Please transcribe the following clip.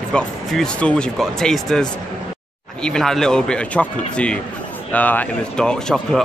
You've got food stalls, you've got tasters. I've even had a little bit of chocolate too. It was dark chocolate.